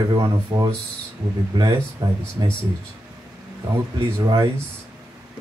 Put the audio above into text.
Every one of us will be blessed by this message. Can we please rise?